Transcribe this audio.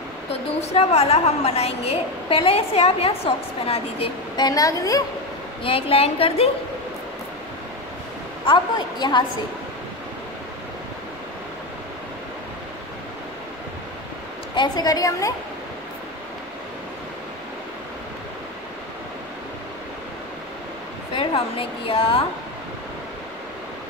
तो दूसरा वाला हम बनाएंगे। पहले इसे आप यहाँ सॉक्स पहना दीजिए, पहना दीजिए, यहाँ एक लाइन कर दी। अब यहाँ से ऐसे करी हमने, फिर हमने किया।